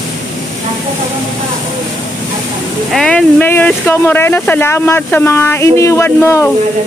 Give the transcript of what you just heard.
And Mayor Isko Moreno, salamat sa mga iniwan mo.